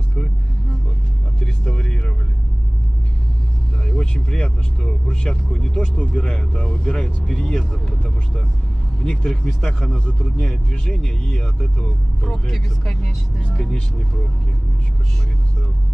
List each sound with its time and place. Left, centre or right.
1.4 s vehicle: centre
3.8 s speech: centre
12.3 s speech: centre
12.9 s speech: left